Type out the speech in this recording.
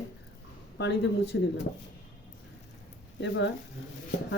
পানি দিয়ে মুছে নিলাম। এবার।